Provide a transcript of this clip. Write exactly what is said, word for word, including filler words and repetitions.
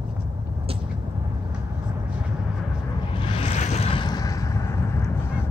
(no speech)